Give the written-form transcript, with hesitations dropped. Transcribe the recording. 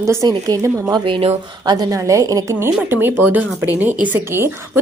சந்தோஷம் எனக்கு என்ன மாமா வேணும், அதனால எனக்கு நீ மட்டுமே போதும் அப்படின்னு இசக்கி.